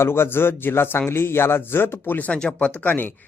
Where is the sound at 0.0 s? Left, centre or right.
Left.